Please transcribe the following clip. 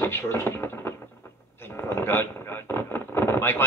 Shortly. Thank you, Father God. Mike.